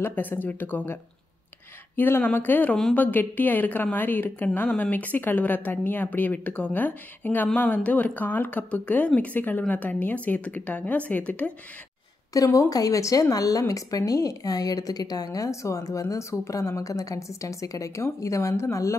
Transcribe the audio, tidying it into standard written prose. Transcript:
பிசைஞ்சு விட்டுக்கோங்க. இதில் நமக்கு ரொம்ப கெட்டியாக இருக்கிற மாதிரி இருக்குன்னா நம்ம மிக்சி கழுவுற தண்ணியை அப்படியே விட்டுக்கோங்க. எங்கள் அம்மா வந்து ஒரு 1/4 கப்புக்கு மிக்சி கழுவுன தண்ணியை சேர்த்துக்கிட்டாங்க. சேர்த்துட்டு திரும்பவும் கை வச்சு நல்லா மிக்ஸ் பண்ணி எடுத்துக்கிட்டாங்க. ஸோ அது வந்து சூப்பராக நமக்கு அந்த கன்சிஸ்டன்சி கிடைக்கும். இதை வந்து நல்லா